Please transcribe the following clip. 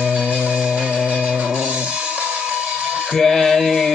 Can.